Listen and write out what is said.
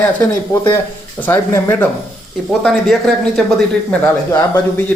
છે ને એ પોતે સાહેબને મેડમ એ પોતાની દેખરેખ નીચે બધી ટ્રીટમેન્ટ હાલે. જો આ બાજુ બીજી.